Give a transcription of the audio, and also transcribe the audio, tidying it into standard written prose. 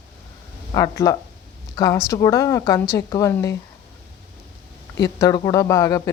అట్లా కాస్ట్ కూడా కంచు ఎక్కువ అండి. ఇత్తడి కూడా బాగా.